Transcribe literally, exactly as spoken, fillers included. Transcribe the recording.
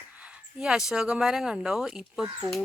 ഈ അശോകമരം കണ്ടോ, ഇപ്പോൾ പൂ.